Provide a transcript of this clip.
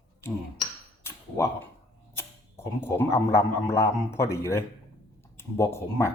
ว้าว ขมขมอำลำอำลำพอดีเลย บ่ขมมาก